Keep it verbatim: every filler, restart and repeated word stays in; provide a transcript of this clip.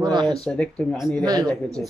وسلكتم يعني لهذا.